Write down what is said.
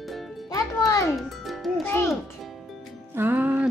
That one. Paint. Ah.